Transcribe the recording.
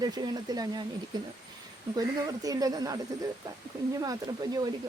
ക്ഷീണത്തിലാണ് ഞാൻ ഇരിക്കുന്നത്. എനിക്കൊരു നിവൃത്തിയില്ലെന്ന് നടത്തി തീർക്കാൻ. കുഞ്ഞ് മാത്രം ഇപ്പോൾ ജോലിക്ക്.